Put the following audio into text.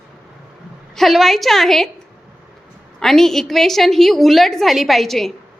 हलवायच्या आहेत आणि इक्वेशन ही उलट झाली पाहिजे.